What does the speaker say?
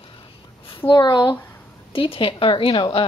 Floral detail, or, you know,